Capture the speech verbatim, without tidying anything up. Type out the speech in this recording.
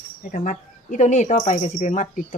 ไปแต่มัดอีตัวนี้ต่อไปก็สิไปมัดติดกับ